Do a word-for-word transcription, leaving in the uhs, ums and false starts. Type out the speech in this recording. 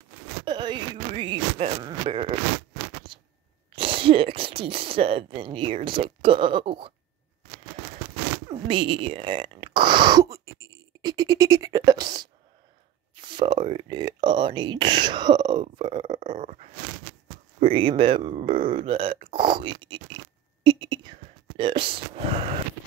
I remember sixty-seven years ago, me and Cletus farted on each other. Remember that, Cletus?